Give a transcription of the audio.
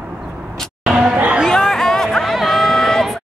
We are at